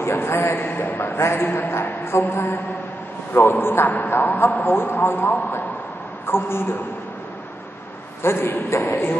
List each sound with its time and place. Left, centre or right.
0.0 s a man's voice: left
0.9 s a man's voice: left
6.2 s a man's voice: left
8.2 s a man's voice: left